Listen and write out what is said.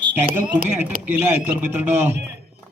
Tackle कोणी attempt केला आहे तर मित्रांनो.